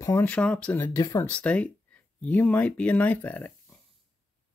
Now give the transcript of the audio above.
pawn shops in a different state, you might be a knife addict.